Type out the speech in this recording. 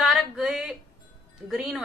Dark green.